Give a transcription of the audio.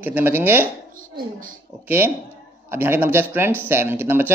कितने बचेंगे? ओके, अब यहाँ कितना बचा स्टूडेंट? 7। कितना बचा?